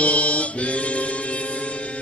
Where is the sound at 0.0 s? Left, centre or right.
Left.